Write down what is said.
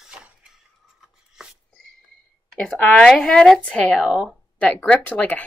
If I had a tail that gripped like a